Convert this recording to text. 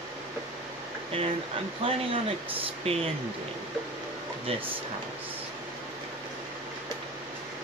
And I'm planning on expanding this house.